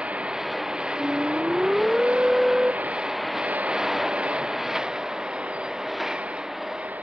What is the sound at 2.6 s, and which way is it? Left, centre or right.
Vehicle, right.